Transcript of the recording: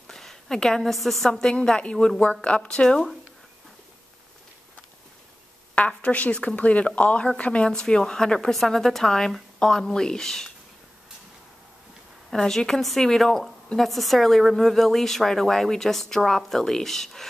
Again, this is something that you would work up to after she's completed all her commands for you 100% of the time on leash. And as you can see, we don't necessarily remove the leash right away, we just drop the leash.